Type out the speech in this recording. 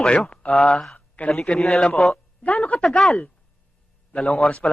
Kayo? Ah, kani-kanina lang po. Gaano katagal? 2 oras pa.